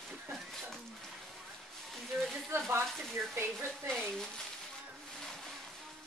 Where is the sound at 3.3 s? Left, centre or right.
Right.